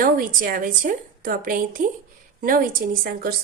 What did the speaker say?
9 ઇંચે આવે છે, તો આપણે અહીંથી 9 ઇંચે નિશાન કરશું.